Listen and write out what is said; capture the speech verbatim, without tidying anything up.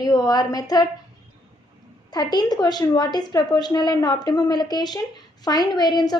O R method. Thirteenth question, what is proportional and optimum allocation? Find variance of